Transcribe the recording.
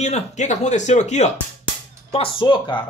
O que que aconteceu aqui, ó? Passou, cara.